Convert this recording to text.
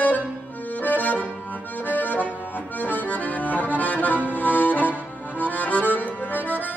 (no speech)